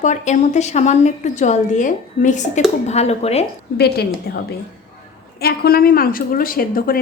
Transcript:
পর এর মধ্যে সামান্য একটু জল দিয়ে মিক্সিতে খুব ভালো করে বেটে নিতে হবে। এখন আমি মাংসগুলো সেদ্ধ করে